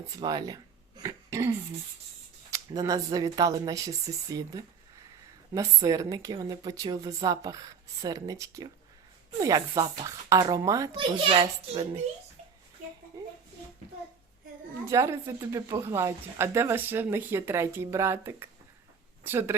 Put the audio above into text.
Валі. До нас завітали наші сусіди на сирники. Вони почули запах сирничків. Ну, як запах, аромат божественний. Зараз я тобі погладю. А де ваш ще в них є третій братик? Що?